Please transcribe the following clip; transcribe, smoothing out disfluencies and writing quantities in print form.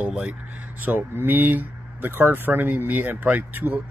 Light. So me, the car in front of me, me, and probably two